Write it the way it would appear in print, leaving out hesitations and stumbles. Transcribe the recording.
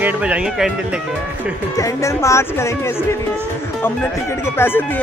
Gate पे जाएंगे, candle लेके आए। कैंडल मार्च करेंगे इसके लिए। हमने टिकट के पैसे दिए।